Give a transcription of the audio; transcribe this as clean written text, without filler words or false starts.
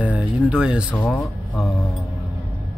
인도에서.